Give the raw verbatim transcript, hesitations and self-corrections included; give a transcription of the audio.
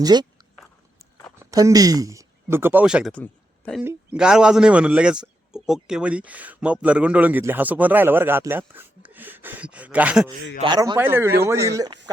म्हणजे थंडी. दुःख पाहू शकता तुम्ही, थंडी गार वाजू नये म्हणून लगेच ओके मध्ये मफलर गुंडळून घेतली. हसू पण राहिला बरं का आतल्यात, का- कारण पहिल्या व्हिडिओ मध्ये.